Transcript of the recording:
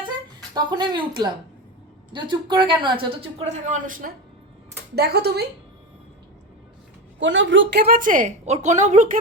তখনই আমি উঠলাম যে চুপ করে কেন আছো? তো চুপ করে থাকা মানুষ না। দেখো তুমি, কোনো ভ্রুক্ষেপ আছে ওর? কোনো ভ্রুক্ষেপ।